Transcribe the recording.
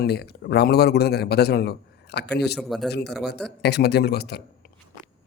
రాముల వారి గుడి ఉంది కదా భద్రాచలంలో, అక్కడి నుంచి వచ్చినప్పుడు భద్రాచలం తర్వాత నెక్స్ట్ మద్ది టెంపుల్కి వస్తారు.